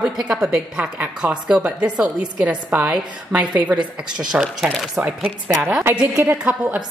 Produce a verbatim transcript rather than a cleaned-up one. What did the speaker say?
We pick up a big pack at Costco, but this will at least get us by. My favorite is extra sharp cheddar, so I picked that up. I did get a couple of